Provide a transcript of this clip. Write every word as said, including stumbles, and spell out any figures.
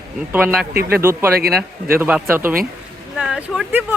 তোমার নাক টিপলে দুধ পড়ে কিনা, যেহেতু বাচ্চা তুমি? না, সর্দি।